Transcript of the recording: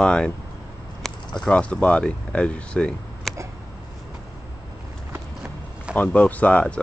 Line across the body, as you see, on both sides.